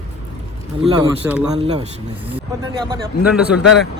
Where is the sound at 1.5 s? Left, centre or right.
Right.